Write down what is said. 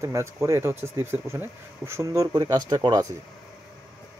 Match করে এটা হচ্ছে স্লিভসের পোর্শনে খুব সুন্দর করে কাজটা করা আছে।